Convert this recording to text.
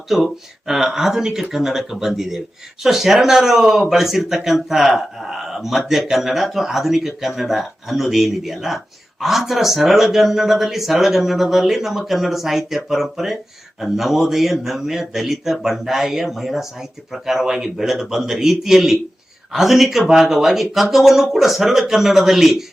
ಮತ್ತು ಆಧುನಿಕ ಕನ್ನಡಕ್ಕೆ ಬಂದಿದ್ದೇವೆ. ಸೊ ಶರಣರು ಬಳಸಿರ್ತಕ್ಕಂಥ ಮಧ್ಯ ಕನ್ನಡ ಅಥವಾ ಆಧುನಿಕ ಕನ್ನಡ ಅನ್ನೋದೇನಿದೆಯಲ್ಲ, ಆ ಥರ ಸರಳಗನ್ನಡದಲ್ಲಿ ನಮ್ಮ ಕನ್ನಡ ಸಾಹಿತ್ಯ ಪರಂಪರೆ ನವೋದಯ, ನವ್ಯ, ದಲಿತ, ಬಂಡಾಯ, ಮಹಿಳಾ ಸಾಹಿತ್ಯ ಪ್ರಕಾರವಾಗಿ ಬೆಳೆದು ಬಂದ ರೀತಿಯಲ್ಲಿ ಆಧುನಿಕ ಭಾಗವಾಗಿ ಕಗ್ಗವನ್ನು ಕೂಡ ಸರಳ ಕನ್ನಡದಲ್ಲಿ.